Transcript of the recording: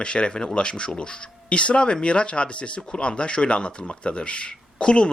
Şerefine ulaşmış olur. İsra ve Miraç hadisesi Kur'an'da şöyle anlatılmaktadır. Kulunu